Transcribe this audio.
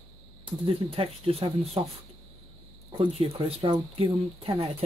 The different texture, just having a soft, crunchier crisp. I'll give them 10 out of 10.